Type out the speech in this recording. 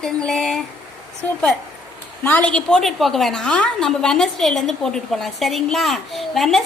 இருக்குங்களே, சூப்பர். நாளைக்கு போட்டுட்டு போக வேணாம், நம்ம வெனஸ்டேலேருந்து போட்டுட்டு போகலாம், சரிங்களா?